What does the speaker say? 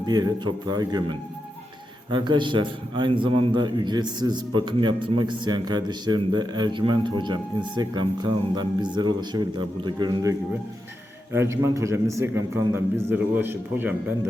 Bir yere toprağa gömün. Arkadaşlar, aynı zamanda ücretsiz bakım yaptırmak isteyen kardeşlerim de Ercüment Hocam Instagram kanalından bizlere ulaşabilirler. Burada göründüğü gibi Ercüment Hocam Instagram kanalından bizlere ulaşıp hocam ben de